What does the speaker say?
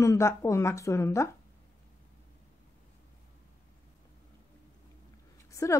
Olmak zorunda. Sıra.